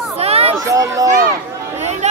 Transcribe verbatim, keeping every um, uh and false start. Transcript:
ما شاء الله.